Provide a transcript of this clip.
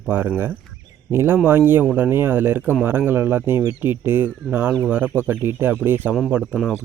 பாருங்கள். நிலம் வாங்கிய உடனே அதில் இருக்க மரங்கள் எல்லாத்தையும் வெட்டிட்டு 4 வரப்பை கட்டிட்டு அப்படியே சமப்படுத்தணும்.